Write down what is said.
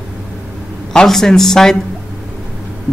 Also inside.